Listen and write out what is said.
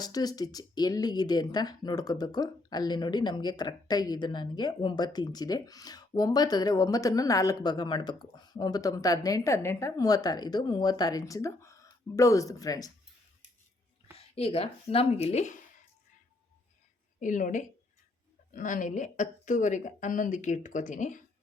First stitch ಎಲ್ಲಿಗಿದೆ ಅಂತ ನೋಡ್ಕೋಬೇಕು. ಅಲ್ಲಿ ನೋಡಿ, ನಮಗೆ ಕರೆಕ್ಟಾಗಿ ಇದು ನನಗೆ 9 ಇಂಚಿದೆ. 9 ಅಂದರೆ 9ನ್ನು 4 ಭಾಗ ಮಾಡಬೇಕು. 9 9 18, 18 36. ಇದು 36 ಇಂಚಿದು ಬ್ಲೌಸ್ ಫ್ರೆಂಡ್ಸ್. ಈಗ ನಮಗಿಲ್ಲಿ ಇಲ್ಲಿ ನೋಡಿ, ನಾನಿಲ್ಲಿ 10.5ಗೆ 11ಕ್ಕೆ ಇಟ್ಕೋತೀನಿ.